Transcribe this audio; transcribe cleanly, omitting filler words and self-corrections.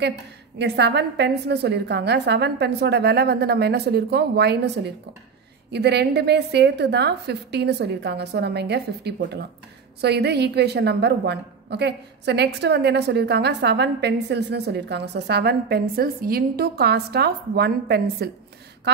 Okay, இங்கே 7 பென்ஸ்னு சொல்லியிருக்காங்க. 7 பென்ஸோட விலை வந்து நம்ம என்ன சொல்லியிருக்கோம்? ஒய்னு சொல்லியிருக்கோம். இது ரெண்டுமே சேர்த்து தான் 50ன்னு சொல்லியிருக்காங்க. ஸோ நம்ம இங்கே 50 போட்டலாம். ஸோ இது equation number 1. Okay, so next வந்து என்ன சொல்லியிருக்காங்க? 7 பென்சில்ஸ்னு சொல்லியிருக்காங்க. So 7 pencils into cost of 1 pencil.